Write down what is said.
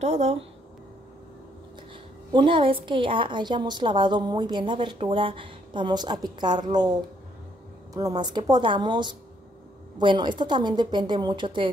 Todo. Una vez que ya hayamos lavado muy bien la verdura, vamos a picarlo lo más que podamos. Bueno, esto también depende mucho de